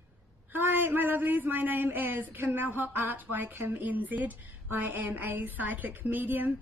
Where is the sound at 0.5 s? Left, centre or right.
Right.